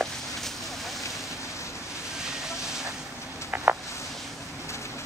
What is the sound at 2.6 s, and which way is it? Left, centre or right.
Vehicle, centre.